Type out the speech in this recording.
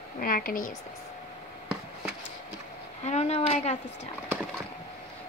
We're not going to use this. I don't know why I got this towel.